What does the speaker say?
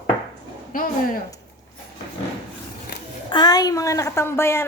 No. Ay, mga nakatambayan.